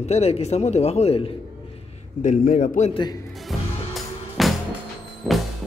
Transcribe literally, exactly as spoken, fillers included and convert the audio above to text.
Aquí estamos debajo del, del megapuente.